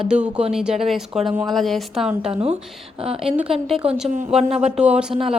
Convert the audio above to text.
దువ్వుకొని జడ వేసుకోవడము అలా చేస్తూ ఉంటాను. ఎందుకంటే కొంచెం 1 అవర్ 2 అవర్స్ అన్న అలా.